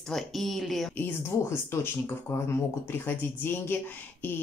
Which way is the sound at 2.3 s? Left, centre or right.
Left.